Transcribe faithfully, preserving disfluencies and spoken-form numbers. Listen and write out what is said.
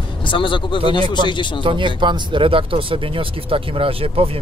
Te same zakupy wyniosły To niech pan, to sześćdziesiąt złotych. niech pan redaktor Sobieniowski w takim razie powie.